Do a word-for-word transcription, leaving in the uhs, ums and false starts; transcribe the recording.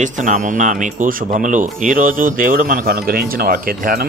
క్రీస్తు నామమున మీకు శుభములు. ఈరోజు దేవుడు మనకు అనుగ్రహించిన వాక్య ధ్యానం.